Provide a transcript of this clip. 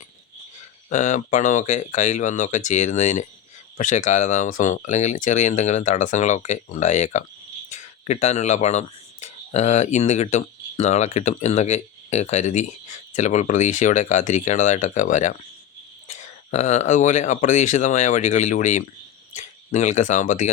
പണമൊക്കെ കയ്യിൽ വന്നൊക്കെ ചേരുന്നതിന് പക്ഷേ കാലതാമസമോ അല്ലെങ്കിൽ ചെറിയ എന്തെങ്കിലും തടസ്സങ്ങളൊക്കെ ഉണ്ടായേക്കാം. കിട്ടാനുള്ള പണം ഇന്ന് കിട്ടും നാളെ കിട്ടും എന്നൊക്കെ കരുതി ചിലപ്പോൾ പ്രതീക്ഷയോടെ കാത്തിരിക്കേണ്ടതായിട്ടൊക്കെ വരാം. അതുപോലെ അപ്രതീക്ഷിതമായ വഴികളിലൂടെയും നിങ്ങൾക്ക് സാമ്പത്തിക.